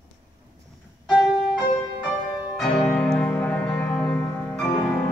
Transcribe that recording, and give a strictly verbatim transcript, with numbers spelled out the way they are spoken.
(no speech)